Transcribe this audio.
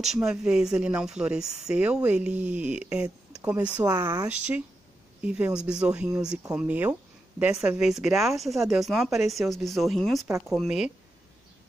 Última vez ele não floresceu, ele começou a haste e veio uns besorrinhos e comeu. Dessa vez, graças a Deus, não apareceu os besorrinhos para comer.